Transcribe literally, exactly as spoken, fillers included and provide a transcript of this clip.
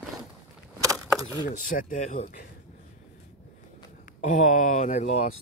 Is we're gonna set that hook. Oh, and I lost.